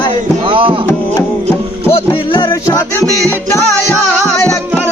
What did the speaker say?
ও দিলের স্বাদ মিটায়া একবার।